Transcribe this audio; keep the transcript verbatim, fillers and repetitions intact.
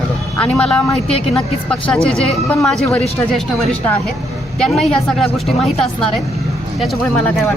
आणि मला माहिती आहे की नक्कीच पक्षाचे जे पण माझे वरिष्ठ, ज्येष्ठ वरिष्ठ आहेत, त्यांनाही ह्या सगळ्या गोष्टी माहीत असणार आहेत. त्याच्यामुळे मला काय वाटतं.